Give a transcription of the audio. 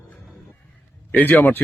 এই যে আমার।